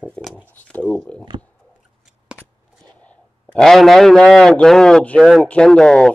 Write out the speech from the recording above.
Freaking stupid. Out of 99, gold, Jeren Kendall.